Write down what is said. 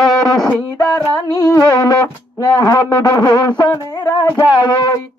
রশিদা রানী হইল হামিদ হোসেন রাজা।